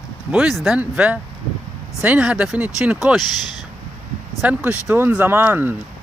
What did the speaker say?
Bu yüzden ve senin hedefin için koş. Sen koştuğun zaman.